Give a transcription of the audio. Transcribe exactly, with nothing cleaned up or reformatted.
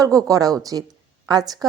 করা উচিত। আজকাল।